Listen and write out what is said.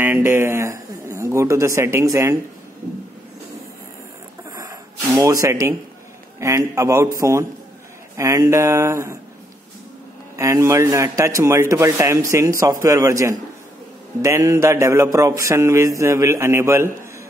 And go to the settings and more setting and about phone and touch multiple times in software version. Then the developer option will enable.